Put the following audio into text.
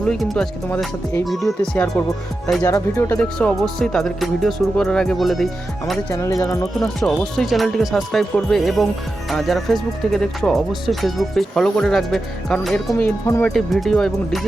কিন্তু আজকে তোমাদের সাথে এই ভিডিওতে শেয়ার করব। তাই যারা ভিডিওটা দেখছো অবশ্যই তাদেরকে ভিডিও শুরু করার আগে বলে দিই, আমাদের চ্যানেলে যারা নতুন আসছো অবশ্যই চ্যানেলটিকে সাবস্ক্রাইব করবে এবং যারা ফেসবুক থেকে দেখছো অবশ্যই Facebook page follow করে রাখবে, কারণ এরকমই ইনফরমেটিভ ভিডিও এবং ডিজে।